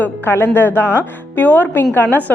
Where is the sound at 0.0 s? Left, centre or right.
Left.